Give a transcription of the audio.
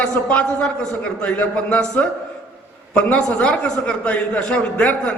50,000 कसं करता येईल, 50 50,000 कसं करता येईल, अशा विद्यार्थ्यांना.